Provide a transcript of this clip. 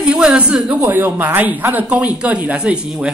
题问的是，如果有蚂蚁，它的工蚁个体染色体型为。